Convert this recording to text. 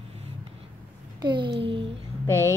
鼻。鼻。